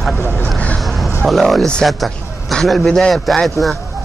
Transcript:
حاج بعد إذنك. والله أقول لسيادتك، إحنا البداية بتاعتنا.